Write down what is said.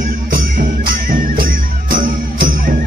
(no speech)